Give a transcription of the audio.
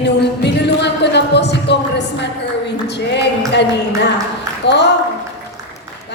Binulungan ko na po si Congressman Erwin Cheng kanina. Kong,